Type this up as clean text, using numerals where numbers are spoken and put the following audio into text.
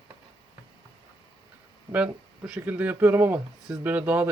Ben bu şekilde yapıyorum ama siz böyle daha da